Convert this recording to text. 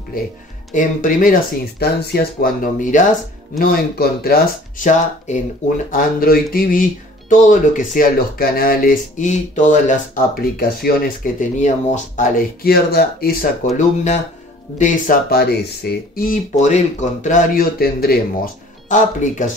En primeras instancias, cuando mirás, no encontrás ya en un Android TV todo lo que sean los canales y todas las aplicaciones que teníamos a la izquierda. Esa columna desaparece y por el contrario tendremos aplicaciones.